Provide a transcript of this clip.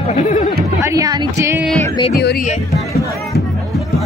और यहाँ नीचे बेदी हो रही है।